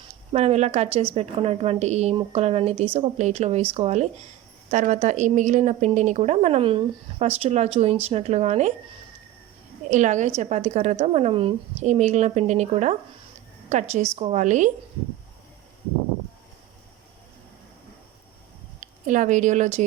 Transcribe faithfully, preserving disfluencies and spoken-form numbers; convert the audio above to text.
మనం ఇలా కట్ చేసి పెట్టుకున్నటువంటి ఈ ముక్కలన్నీ తీసి ఒక ప్లేట్లో వేసుకోవాలి. తర్వాత ఈ మిగిలిన పిండిని కూడా మనం ఫస్ట్లో చూపించినట్లుగానే ఇలాగే చపాతీ కర్రతో మనం ఈ మిగిలిన పిండిని కూడా కట్ చేసుకోవాలి. ఇలా వీడియోలో చూ.